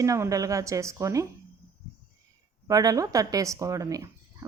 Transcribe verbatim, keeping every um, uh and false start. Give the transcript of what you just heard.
చిన్న ఉండలుగా చేసుకొని వడలు తట్టేసుకోవడమే.